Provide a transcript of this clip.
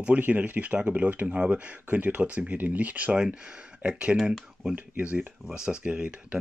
Obwohl ich hier eine richtig starke Beleuchtung habe, könnt ihr trotzdem hier den Lichtschein erkennen und ihr seht, was das Gerät dann